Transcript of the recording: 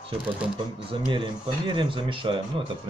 Все потом замеряем, померяем, замешаем. Ну, это, в